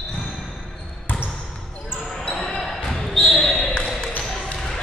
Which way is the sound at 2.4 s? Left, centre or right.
Centre.